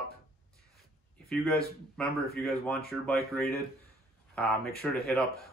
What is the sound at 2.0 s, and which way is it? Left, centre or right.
Speech, centre.